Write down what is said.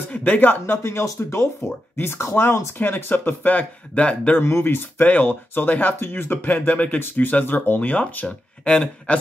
They got nothing else to go for. These clowns can't accept the fact that their movies fail, so they have to use the pandemic excuse as their only option. And as